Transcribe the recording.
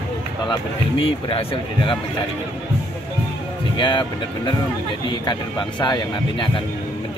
Thalabul ilmi, berhasil di dalam mencari ilmu. Sehingga benar-benar menjadi kader bangsa yang nantinya akan menjadi.